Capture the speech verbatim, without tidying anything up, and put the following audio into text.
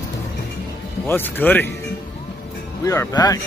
What's goody? We are back.